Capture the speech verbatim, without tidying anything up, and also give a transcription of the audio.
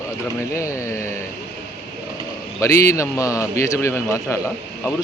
ಅದರ ಮೇಲೆ ಆ, ಬರೀ ನಮ್ಮ B S W ಮೇಲೆ ಮಾತ್ರ ಅಲ್ಲ, ಅವರು.